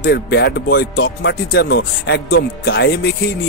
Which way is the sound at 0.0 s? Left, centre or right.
Left.